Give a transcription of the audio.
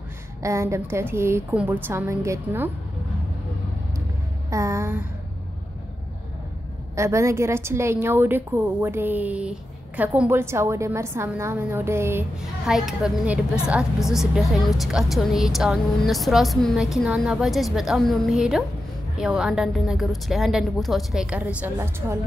እንደምታዩት ይሄ ኮምቦልቻ መንገድ ነው። በነገራችን ላይ እኛ ወደ ከኮምቦልቻ ወደ መርሳ ምናምን ወደ ሀይቅ በምንሄድበት ሰዓት ብዙ ስደተኞች እቃቸውን እየጫኑ፣ እነሱ ራሱ መኪናና ባጃጅ በጣም ነው የሚሄደው። ያው አንዳንድ ነገሮች ላይ፣ አንዳንድ ቦታዎች ላይ ቀርጬላችኋለሁ።